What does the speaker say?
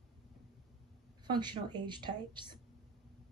Functional age types.